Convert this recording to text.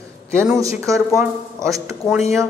તેનું શિખર પણ અષ્ટકોણીય.